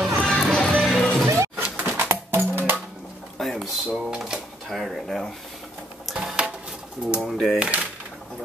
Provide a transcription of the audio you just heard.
I am so tired right now. Long day.